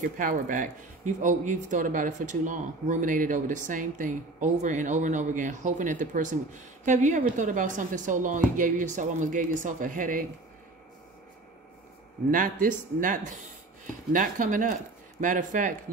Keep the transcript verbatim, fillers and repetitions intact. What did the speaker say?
Your power back. You've oh, you've thought about it for too long, ruminated over the same thing over and over and over again, hoping that the person. Have you ever thought about something so long you gave yourself, almost gave yourself a headache? Not this, not, not coming up. Matter of fact,